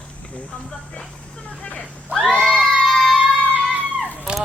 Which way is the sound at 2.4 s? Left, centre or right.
Centre.